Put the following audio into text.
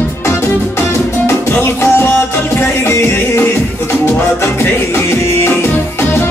Dalku waa dalkaygii, dadku waa dadkaygii.